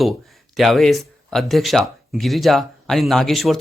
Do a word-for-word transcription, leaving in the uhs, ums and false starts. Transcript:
त्यावेळेस अध्यक्षा गिरिजा आणि नागेश्वर.